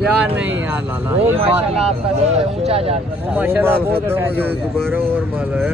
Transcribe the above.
यार नहीं यार लाला, वो माशाल्लाह आपका सबसे ऊंचा जानवर, माशाल्लाह बहुत खत्म हो गया, दोबारा और माल आया।